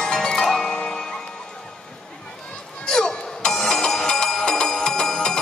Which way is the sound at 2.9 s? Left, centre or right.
Centre.